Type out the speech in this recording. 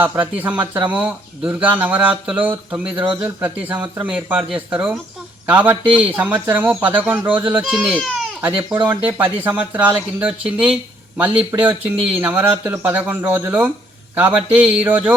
ప్రతి సంవత్సరము దుర్గా నవరాత్రులు 9 రోజులు ప్రతి సంవత్సరం ఏర్పాటు చేస్తారు. కాబట్టి ఈ సంవత్సరము 11 రోజులు వచ్చింది. అది ఎప్పుడు అంటే 10 సంవత్సరాల కింద వచ్చింది, మళ్ళీ ఇప్పుడే వచ్చింది ఈ నవరాత్రులు 11 రోజులు. కాబట్టి ఈరోజు.